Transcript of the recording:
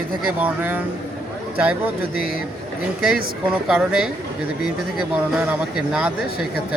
থেকে মনোনয়ন চাইবো, যদি ইনকেস কোনো কারণে যদি বিএনপি থেকে মনোনয়ন আমাকে না দেয়, সেই ক্ষেত্রে।